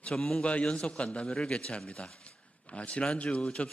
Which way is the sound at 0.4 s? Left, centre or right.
Left.